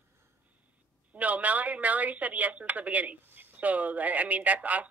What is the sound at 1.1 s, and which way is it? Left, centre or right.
Speech, centre.